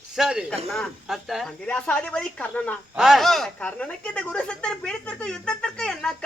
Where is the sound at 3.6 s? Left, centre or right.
Left.